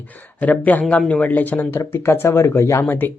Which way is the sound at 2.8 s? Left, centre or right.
Left.